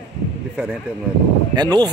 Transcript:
Diferente, não é novo. É novo.